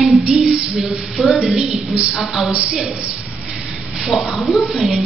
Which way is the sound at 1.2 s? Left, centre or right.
Right.